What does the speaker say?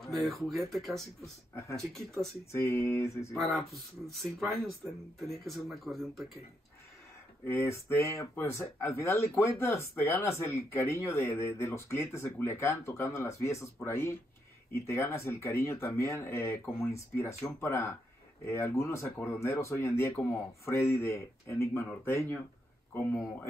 De juguete casi, pues, chiquito así. Sí, sí, sí. Para, pues, 5 años tenía que ser un acordeón pequeño. Pues, al final de cuentas, te ganas el cariño de los clientes de Culiacán tocando en las fiestas por ahí, y te ganas el cariño también como inspiración para algunos acordeoneros hoy en día, como Freddy de Enigma Norteño, como